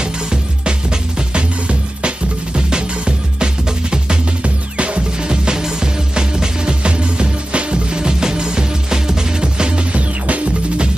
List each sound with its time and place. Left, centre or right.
0.0 s music: right
4.7 s music: right
10.2 s music: right